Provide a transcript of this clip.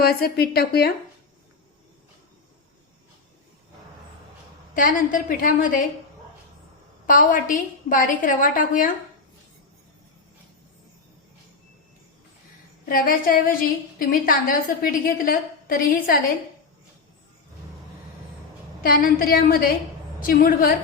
गव्हाचं पीठ टाकूया. त्यानंतर पिठामध्ये पाव वाटी बारीक रवा टाकूया. रव्याच्या ऐवजी तुम्ही तांदळाचं पीठ घेतलं तरीही चालेल. त्यानंतर यामध्ये चिमूटभर.